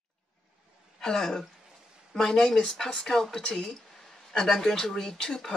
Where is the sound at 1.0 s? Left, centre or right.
Centre.